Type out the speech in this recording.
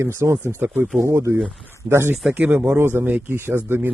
Сонцем, з такою погодою, навіть з такими морозами, які зараз домінують.